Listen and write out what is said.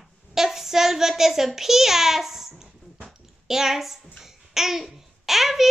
If Silver disappears, yes, and every.